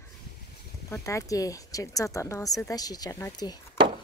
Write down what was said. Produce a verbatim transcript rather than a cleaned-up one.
Có ta chị chuyện cho tao nó sư ta chỉ cho nó chị.